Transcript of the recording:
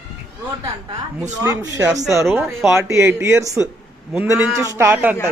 Road అంట. Muslims చేస్తారు. 48 years ముందు నుంచి స్టార్ట్ అంట.